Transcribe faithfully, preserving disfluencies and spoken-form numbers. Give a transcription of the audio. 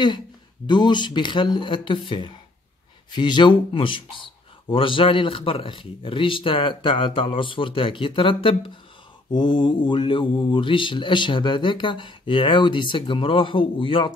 دوش بخل التفاح في جو مشمس، ورجع لي الخبر أخي. الريش تاع تاع تاع العصفور تاعك يترتب، والريش الاشهب هذاك يعاود يسقم روحه ويعطي.